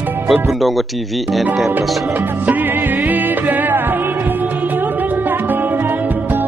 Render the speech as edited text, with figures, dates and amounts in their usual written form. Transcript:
Bëgg Ndongo TV International.